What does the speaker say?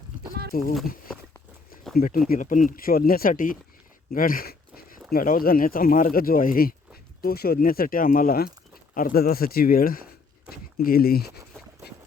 तो भेटून गेला. पण शोधण्यासाठी गडावर जाण्याचा मार्ग जो आहे तो शोधण्यासाठी आम्हाला अर्धा तासाची वेळ गेली.